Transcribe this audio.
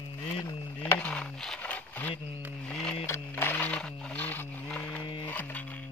Din din din din din din.